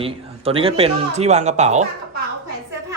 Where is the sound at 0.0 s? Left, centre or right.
Centre.